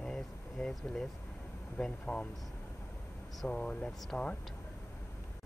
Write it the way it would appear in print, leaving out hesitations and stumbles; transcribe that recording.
as well as WinForms. So let's start.